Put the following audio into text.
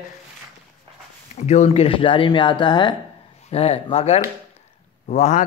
जो उनकी रिश्तेदारी में आता है, मगर वहाँ।